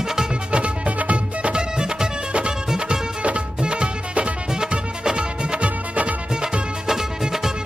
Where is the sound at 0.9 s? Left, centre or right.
Right.